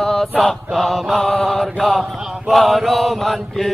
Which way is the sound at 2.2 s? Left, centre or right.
Centre.